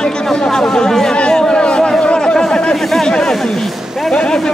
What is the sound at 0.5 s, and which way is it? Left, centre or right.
Speech, left.